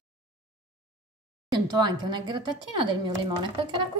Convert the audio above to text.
Aggiunto anche una grattatina del mio limone perché era